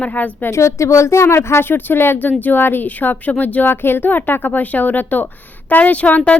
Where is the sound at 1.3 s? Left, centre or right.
Left.